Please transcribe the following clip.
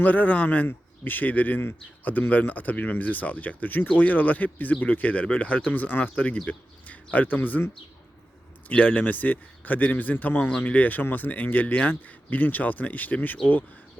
Bunlara rağmen bir şeylerin adımlarını atabilmemizi sağlayacaktır. Çünkü o yaralar hep bizi bloke eder. Böyle haritamızın anahtarı gibi. Haritamızın ilerlemesi, kaderimizin tam anlamıyla yaşanmasını engelleyen bilinçaltına işlemiş o